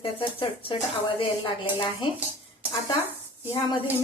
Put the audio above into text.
त्याचा चटचट आवाज यायला लागलेला आहे. आता ह्यामध्ये.